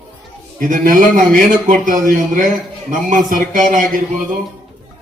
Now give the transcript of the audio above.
ಇದನ್ನೆಲ್ಲ ನಾವೇನಕ್ಕೆ ಕೊಡ್ತಾ ಇದೀವಿ ಅಂದ್ರೆ, ನಮ್ಮ ಸರ್ಕಾರ ಆಗಿರ್ಬೋದು.